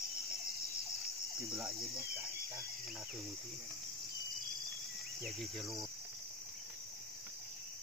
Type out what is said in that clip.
Pi bela je ba ta na ke muti. Ya je jelo.